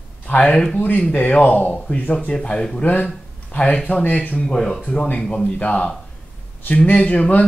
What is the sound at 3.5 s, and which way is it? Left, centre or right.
Speech, left.